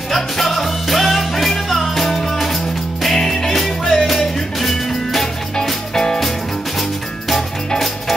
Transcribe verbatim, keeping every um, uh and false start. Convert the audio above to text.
That's a well, pretty mama, any way you do.